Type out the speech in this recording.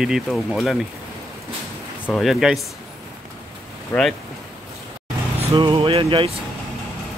Dito maulan eh. So ayan guys. Right. So ayan guys.